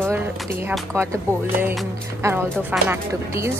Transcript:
They have got the bowling and all the fun activities.